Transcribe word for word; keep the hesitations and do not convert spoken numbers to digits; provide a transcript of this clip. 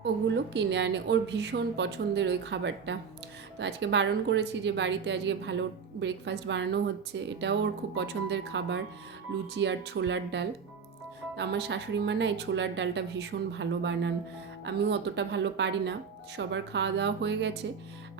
ওগুলো কিনে আনে। ওর ভীষণ পছন্দের ওই খাবারটা। তো আজকে বারণ করেছি যে বাড়িতে আজকে ভালো ব্রেকফাস্ট বানানো হচ্ছে, এটাও ওর খুব পছন্দের খাবার, লুচি আর ছোলার ডাল। তো আমার শাশুড়ি মা না এই ছোলার ডালটা ভীষণ ভালো বানান, আমিও অতটা ভালো পারি না। সবার খাওয়া দাওয়া হয়ে গেছে।